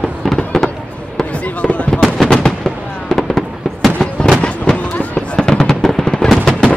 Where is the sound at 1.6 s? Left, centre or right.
Left.